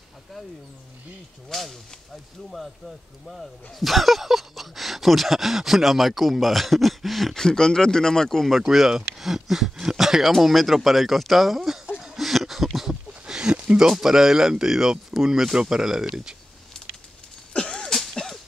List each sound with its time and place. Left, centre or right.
1.5 s speech: centre
3.3 s speech: centre
7.3 s speech: centre
8.6 s speech: centre
12.0 s a sound: centre
13.7 s speech: centre
17.5 s cough: left
18.1 s a sound: centre